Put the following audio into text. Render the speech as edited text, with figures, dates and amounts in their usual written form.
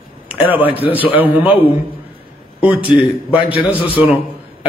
Ɛna bankye no nso nhoma wɔ mu. Wotie, bankye no nso so no.